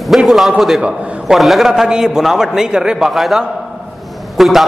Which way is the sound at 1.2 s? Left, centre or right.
Centre.